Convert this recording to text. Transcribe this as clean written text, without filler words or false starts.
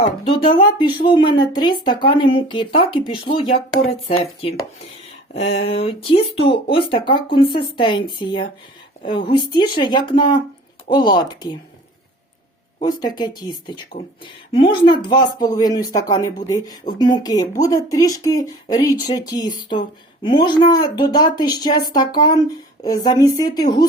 Так, додала, пішло в мене 3 стакани муки, так і пішло, як по рецепті. Тісто ось така консистенція, густіше, як на оладки. Ось таке тістечко. Можна 2,5 стакани буде муки, буде трішки рідше тісто. Можна додати ще стакан, замісити.